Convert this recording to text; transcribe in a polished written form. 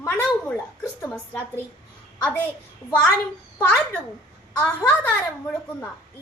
മണവുമുള്ള Christmas രാത്രി. അതെ, വാനും പാരിടവും ആഹ്ലാദാരവം മുഴക്കുന്ന.